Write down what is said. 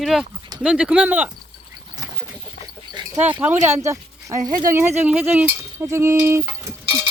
이리 와. 너 이제 그만 먹어. 자, 방울이 앉아. 아니, 혜정이, 혜정이, 혜정이, 혜정이.